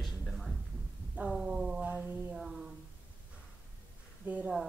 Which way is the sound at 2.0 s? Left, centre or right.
Right.